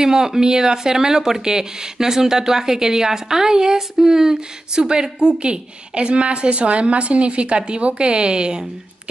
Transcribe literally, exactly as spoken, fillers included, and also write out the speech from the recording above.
Miedo hacérmelo porque no es un tatuaje que digas, ay, es mm, súper cookie. Es más eso, es más significativo que,